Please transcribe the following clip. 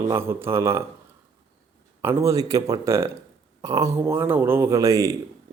அல்லாஹு தாலா அனுமதிக்கப்பட்ட ஆகுமான உணவுகளை.